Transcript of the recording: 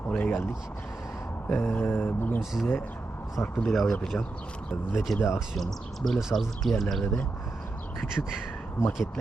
Oraya geldik. Bugün size farklı bir av yapacağım. VTD aksiyonu. Böyle sazlıklı yerlerde de küçük maketler.